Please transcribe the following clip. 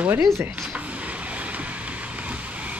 What is it?